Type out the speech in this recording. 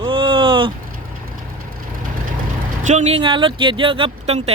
โอ้ ช่วงนี้งานรถเกียรเยอะครับตั้งแต่